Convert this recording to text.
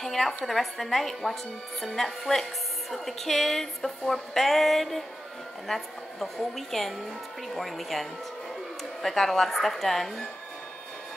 Hanging out for the rest of the night, watching some Netflix with the kids before bed. And that's the whole weekend. It's a pretty boring weekend, but got a lot of stuff done.